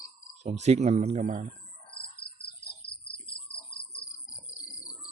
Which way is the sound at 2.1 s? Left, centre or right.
Left.